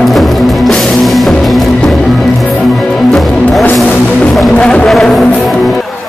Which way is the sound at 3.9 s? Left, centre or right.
Centre.